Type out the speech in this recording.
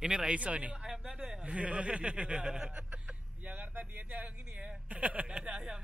Ini Raiso nih. Ayam dada ya. Di Jakarta dietnya gini ya. Dada ayam.